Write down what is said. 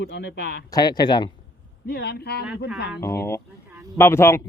ขุดเอาในป่า ใครสั่ง นี่ร้านค้านี่เพิ่นสั่ง อ๋อ บ้าวทอง